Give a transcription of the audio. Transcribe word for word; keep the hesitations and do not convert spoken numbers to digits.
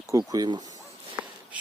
Купуємо.